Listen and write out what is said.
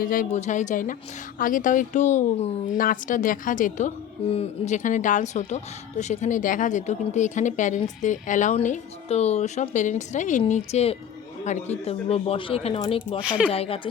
যায় বোঝাই যায় না। আগে তাও একটু নাচটা দেখা যেত, যেখানে ডান্স হতো তো সেখানে দেখা যেত, কিন্তু এখানে প্যারেন্টসদের অ্যালাউ নেই। তো সব প্যারেন্টসরাই এর নিচে আর কি বসে। এখানে অনেক বসার জায়গা আছে।